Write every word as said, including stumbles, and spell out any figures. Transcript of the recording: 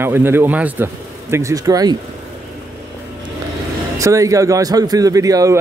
Out in the little Mazda. Thinks it's great. So there you go, guys. Hopefully the video